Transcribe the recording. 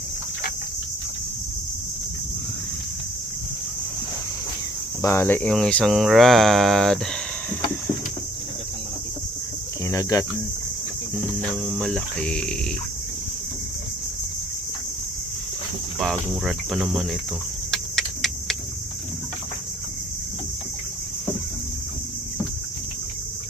Balik yung isang rod. Kinagat ng malaki. Bagong rod pa naman ito.